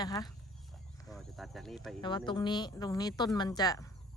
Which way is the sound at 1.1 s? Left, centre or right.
Centre.